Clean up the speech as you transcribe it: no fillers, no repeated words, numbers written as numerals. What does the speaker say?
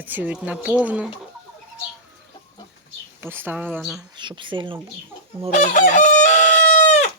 Працюють на повну. Поставила, щоб сильно морозило.